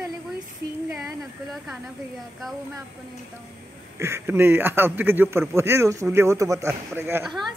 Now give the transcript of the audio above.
पहले कोई सीन गया है नकुल और कान्हा भैया का, वो मैं आपको नहीं बताऊंगी। नहीं, आपके जो प्रपोजल वो सुन ले, वो तो बताना पड़ेगा। हाँ।